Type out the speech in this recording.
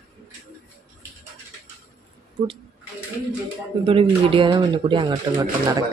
ഇവിടെ വീഡിയോയുടെ മുന്നിൽ കൂടി അങ്ങോട്ടും ഇങ്ങോട്ടും നടക്കുക.